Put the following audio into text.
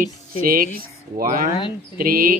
6 1 3.